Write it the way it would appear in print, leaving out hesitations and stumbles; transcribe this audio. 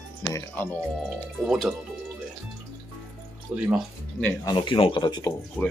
ね、おもちゃのところで、これで今、ね、昨日からちょっとこれ、